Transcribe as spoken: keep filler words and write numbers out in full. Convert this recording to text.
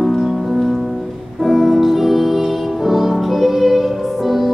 The King of Kings.